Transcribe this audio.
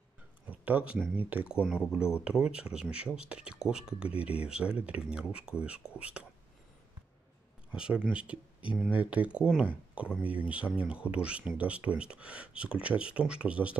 Вот так знаменитая икона Рублева Троицы размещалась в Третьяковской галерее в зале древнерусского искусства. Особенность именно этой иконы, кроме ее, несомненно, художественных достоинств, заключается в том, что с